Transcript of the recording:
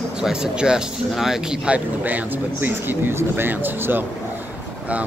So I suggest, and I keep hyping the bands, but please keep using the bands. So.